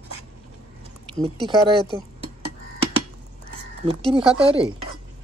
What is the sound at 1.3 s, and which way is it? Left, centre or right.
Speech, centre.